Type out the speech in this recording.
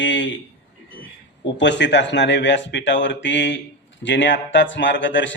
उपस्थित असणारे व्यासपीठावरती ज्यांनी आत्ताच मार्गदर्शन.